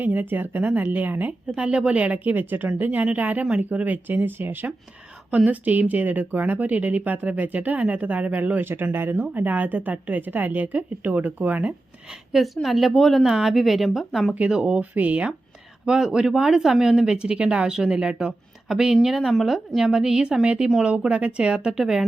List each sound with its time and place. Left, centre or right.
0.0 s speech: right
1.5 s speech: right
5.5 s speech: right
8.6 s speech: right
12.6 s a woman's voice: centre
14.3 s speech: right
15.9 s a woman's voice: centre
19.8 s speech: centre